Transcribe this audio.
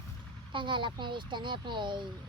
টাঙ্গাইল আপনার স্থানে আপনার এই।